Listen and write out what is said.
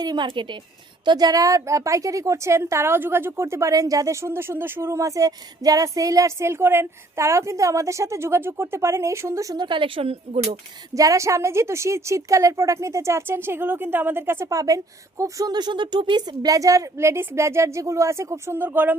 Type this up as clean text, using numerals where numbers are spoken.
মার্কেটে। তো যারা পাইকারি করছেন তারাও যোগাযোগ করতে পারেন, যাদের সুন্দর সুন্দর শোরুম আছে, যারা সেলার সেল করেন তারাও কিন্তু আমাদের সাথে যোগাযোগ করতে পারেন এই সুন্দর সুন্দর কালেকশনগুলো। যারা সামনে যেহেতু শীতকালের প্রোডাক্ট নিতে চাচ্ছেন সেগুলো কিন্তু আমাদের কাছে পাবেন। খুব সুন্দর সুন্দর two piece blazer, ladies blazer যেগুলো আছে খুব সুন্দর গরম।